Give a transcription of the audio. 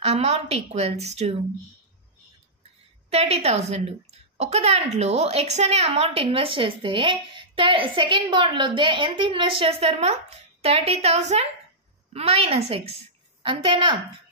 Amount equals to 30,000. ఒక దాంట్లో X అనే అమౌంట్ ఇన్వెస్ట్ చేస్తే సెకండ్ బాండ్లో ఎంత ఇన్వెస్ట్ చేస్తారు మా? 30,000 మైనస్ ఎక్స్, అంతేనా?